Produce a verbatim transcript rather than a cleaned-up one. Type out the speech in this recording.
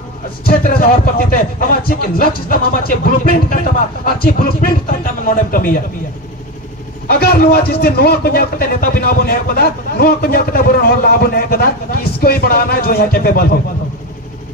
क्षेत्र ᱨᱮ ᱦᱚᱲ ᱯᱨᱚᱛᱤ ᱛᱮ ᱟᱢᱟᱜ ᱪᱮᱫ ᱞᱚᱠష్य ᱛᱟᱢ, ᱟᱢᱟᱜ ᱪᱮᱫ ब्लूप्रिंट ᱠᱟᱱ ᱛᱟᱢᱟ ᱟᱨ ᱪᱮᱫ ब्लूप्रिंट ᱛᱟᱢ ᱛᱟᱢ ᱱᱚᱰᱮᱢ ᱠᱟᱹᱢᱤᱭᱟ। अगर ᱱᱚᱣᱟ जिस दिन ᱱᱚᱣᱟ ᱠᱚ ᱧᱮᱞ ᱠᱟᱛᱮ ᱱᱮᱛᱟ ᱵᱮᱱᱟᱣ ᱵᱚᱱ ᱮᱦᱚᱵ ᱠᱟᱫᱟ, ᱱᱚᱣᱟ ᱠᱚ ᱧᱮᱞ ᱠᱟᱛᱮ ᱟᱵᱚᱨᱮᱱ ᱦᱚᱲ ᱞᱟᱦᱟ ᱵᱚᱱ ᱮᱦᱚᱵ ᱠᱟᱫᱟ कि इसको ही बढ़ाना है जो यहाँ कैपेबल हो।